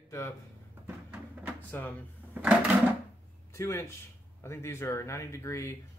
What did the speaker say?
Picked up some 2-inch, I think these are 90-degree